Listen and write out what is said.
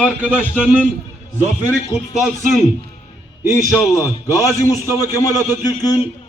Arkadaşlarının zaferi kutlansın İnşallah. Gazi Mustafa Kemal Atatürk'ün.